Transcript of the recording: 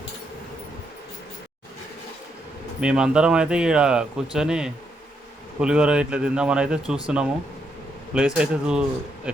మేమందరం అయితే ఇక్కడ కూర్చొని పులిహోర ఇట్లా తిందామని అయితే చూస్తున్నాము. ప్లేస్ అయితే.